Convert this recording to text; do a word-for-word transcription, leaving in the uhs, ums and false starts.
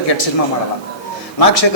ಕೆಟ್ಟ ಸಿನಿಮಾ ಮಾಡಲ್ಲ. ನಾಗಶೇಖರ್.